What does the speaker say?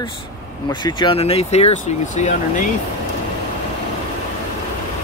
I'm gonna shoot you underneath here so you can see underneath.